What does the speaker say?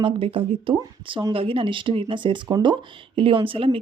ಆಗಬೇಕಾಗಿತ್ತು. ಸೊ ಹಂಗಾಗಿ ನಾನು ಇಷ್ಟು ನೀರನ್ನ ಸೇರಿಸ್ಕೊಂಡು ಇಲ್ಲಿ ಒಂದು ಸಲ.